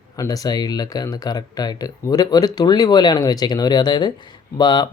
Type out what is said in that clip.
അതിന്റെ സൈഡിലൊക്കെ ഒന്ന് കറക്റ്റായിട്ട് ഒരു തുള്ളി പോലെയാണ് വെച്ചേക്കുന്നത്. അതായത്.